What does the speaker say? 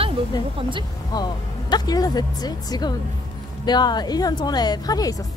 너 목욕한 지? 어, 딱 1년 됐지. 지금 내가 1년 전에 파리에 있었어.